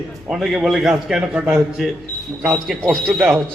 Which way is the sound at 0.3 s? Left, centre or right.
Centre.